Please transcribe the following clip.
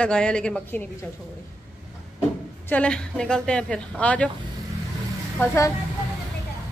लगाया लेकिन मक्खी नहीं पीछा छोड़ रही। चलें निकलते हैं फिर, आ जाओ हसन।